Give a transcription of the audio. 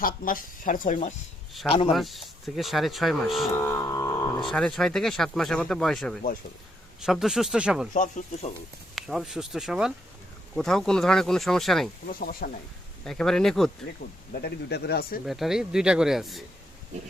7 মাস, 6.5 মাস। 7 মাস থেকে 6.5 মাস, মানে 6.5 থেকে 7 মাসের মতো বয়স হবে। বয়স হবে। সব তো সুস্থ সবল? সব সুস্থ সবল। সব সুস্থ সবল, কোথাও কোনো ধরনের কোনো সমস্যা নেই? কোনো সমস্যা নাই। একেবারে নিখুঁত। নিখুঁত। ব্যাটারি দুইটা করে আছে। ব্যাটারি দুইটা করে আছে।